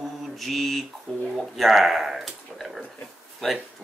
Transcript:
G, yeah, whatever. Like.